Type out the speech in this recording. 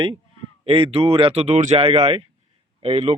এই দূর, এত দূর জায়গায় এই লোক।